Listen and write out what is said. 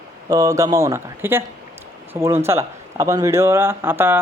गमावू नका. ठीक आहे, असं बोलून चला आपण व्हिडिओला आता.